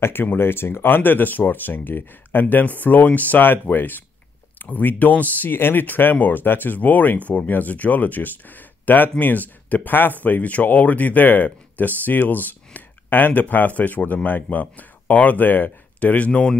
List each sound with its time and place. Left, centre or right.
0.0 s speech: left
16.3 s speech: centre